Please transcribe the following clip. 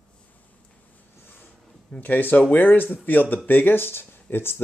Okay, so where is the field the biggest? It's